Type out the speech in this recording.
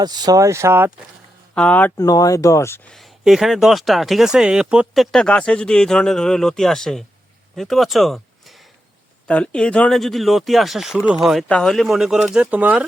6, 7, 8, 9, 10, এখানে 10টা, ঠিক আছে। প্রত্যেকটা গাছে যদি এই ধরনের লতি আসে, দেখতে পাচ্ছ? তাহলে এই ধরনের যদি লতি আসা শুরু হয়, তাহলে মনে করো যে তোমার।